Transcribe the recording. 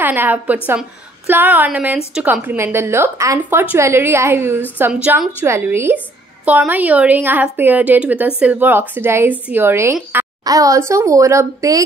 And I have put some flower ornaments to complement the look. And for jewelry, I have used some junk jewelries. For my earring, I have paired it with a silver oxidized earring. I also wore a big